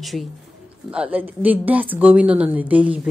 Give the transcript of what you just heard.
The deaths going on on a daily basis.